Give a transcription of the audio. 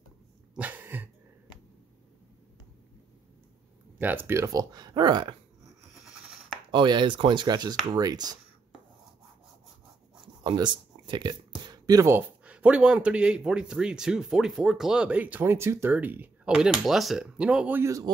That's beautiful. All right. Oh, yeah, his coin scratch is great on this ticket. Beautiful. 41, 38, 43, 2, 44 club, 8, 22, 30. Oh, we didn't bless it. You know what?